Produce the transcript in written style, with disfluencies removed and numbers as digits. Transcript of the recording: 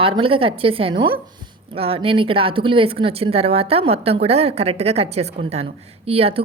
నార్మల్గా కట్ చేశాను. నేను ఇక్కడ అతుకులు వేసుకుని వచ్చిన తర్వాత మొత్తం కూడా కరెక్ట్గా కట్ చేసుకుంటాను. ఈ అతుకు.